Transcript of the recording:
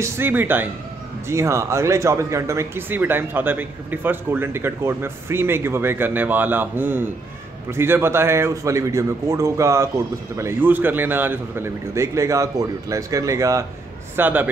किसी भी टाइम, जी हाँ, अगले 24 घंटों में किसी भी टाइम सादा पे 51st golden ticket code में फ्री में गिव अवे करने वाला हूँ। प्रोसीजर पता है, उस वाली वीडियो में कोड होगा, कोड को सबसे पहले यूज़ कर लेना, जो सबसे पहले वीडियो देख लेगा कोड यूटिलाइज कर लेगा। सादा पे।